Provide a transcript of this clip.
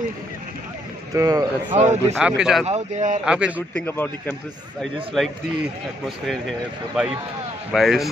तो आपके साथ आपके Good thing about the campus. I just like the atmosphere here, the vibe. Vibes.